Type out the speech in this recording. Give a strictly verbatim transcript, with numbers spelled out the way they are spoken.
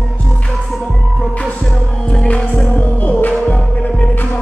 She was flexible, professional, check it out, hold up in a minute.